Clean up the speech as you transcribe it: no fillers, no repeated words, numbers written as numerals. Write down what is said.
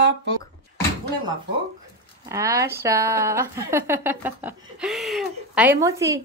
Foc. Punem la foc. Așa. Ai emoții?